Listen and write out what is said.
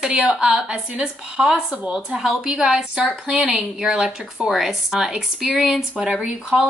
Video up as soon as possible to help you guys start planning your Electric Forest experience, whatever you call